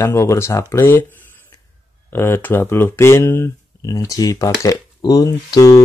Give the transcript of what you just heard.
Power supply 20 pin ini dipakai untuk.